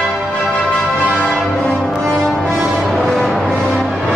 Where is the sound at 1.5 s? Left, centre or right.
Centre.